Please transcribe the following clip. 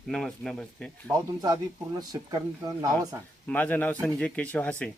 नमस्ते. भाऊ, तुमचं आधी पूर्ण शेतकऱ्यांचं नाव सांग. माझं नाव संजय केशव हासे.